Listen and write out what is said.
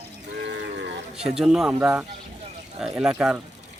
সেজন্য আমরা এলাকার